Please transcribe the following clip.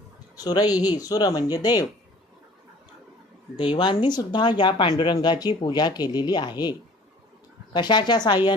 सुरैही, सुर म्हणजे देव, देवांनी सुद्धा या पांडुरंगाची पूजा केलेली आहे. कशाच्या साह्याने?